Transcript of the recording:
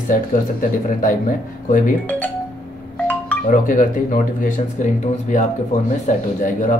Set कर सकते हैं डिफरेंट टाइप में कोई भी, और ओके करते ही नोटिफिकेशन की रिंगटोन्स भी आपके फ़ोन में सेट हो जाएगी। और आप।